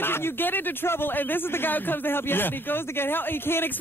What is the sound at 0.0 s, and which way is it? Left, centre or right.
Speech, left.